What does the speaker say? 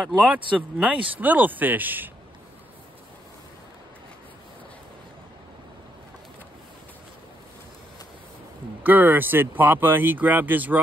Lots of nice little fish. Grr, said Papa. He grabbed his rod.